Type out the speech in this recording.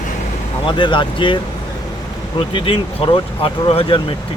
আমাদের রাজ্যের প্রতিদিন খরচ 18,000 মেট্রিক।